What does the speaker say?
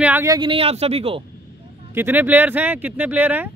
में आ गया कि नहीं आप सभी को? कितने प्लेयर्स हैं, कितने प्लेयर हैं?